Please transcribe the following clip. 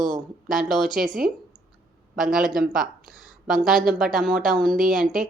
దాంట్లో వచ్చేసి బంగాళదుంప టమోటా ఉంది అంటే.